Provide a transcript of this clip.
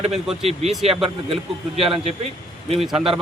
మీదకి వచ్చి బీసీ అభ్యర్థులు గెలుపు కృషి చేయాలని చెప్పి మేము ఈ సందర్భంగా.